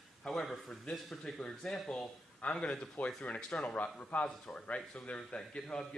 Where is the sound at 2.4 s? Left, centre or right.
Left.